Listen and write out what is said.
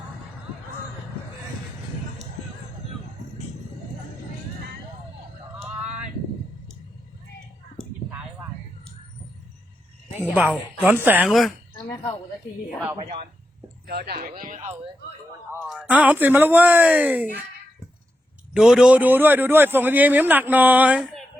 หมูเบาย้อนแสงเว้ย ไม่เข้ากูสักที เบาไปย้อน เดี๋ยวด่าเว้ยไม่เข้าเลย อ้าวออมสินมาแล้วเว้ย ดูดูดูด้วยดูด้วย ส่งกันดีมีน้ำหนักหน่อย